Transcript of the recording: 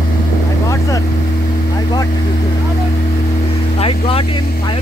I got, sir. I got in.